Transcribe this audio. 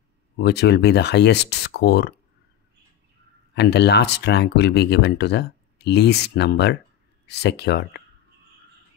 which will be the highest score, and the last rank will be given to the least number secured.